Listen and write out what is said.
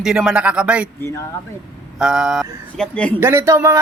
Hindi naman nakakabait. Hindi nakakabait. Ah, Sikat din. Ganito mga